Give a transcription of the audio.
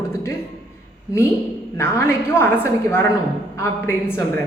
கொடுத்துட்டு நீ நாளைக்கும் அரசவைக்கு வரணும் அப்படின்னு சொல்கிறார்.